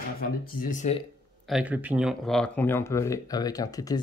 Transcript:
On va faire des petits essais avec le pignon, voir à combien on peut aller avec un TT.